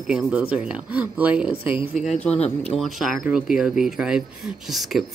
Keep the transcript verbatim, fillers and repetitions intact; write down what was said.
Looking at those right now. But like I was saying, if you guys wanna watch the actual P O V drive, just skip.